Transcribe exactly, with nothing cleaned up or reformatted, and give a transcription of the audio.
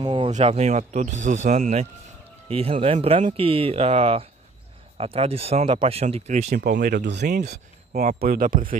Como já venho há todos os anos, né? E lembrando que a, a tradição da Paixão de Cristo em Palmeira dos Índios, com o apoio da prefeitura,